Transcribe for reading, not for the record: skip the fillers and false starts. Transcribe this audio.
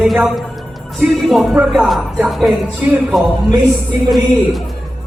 นะครับ ชื่อที่ผมประกาศจะเป็นชื่อของ Miss Tiffany.